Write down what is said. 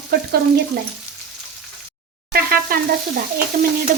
Cut करून घेतला आहे. आता हा कांदासुद्धा 1 मिनिट.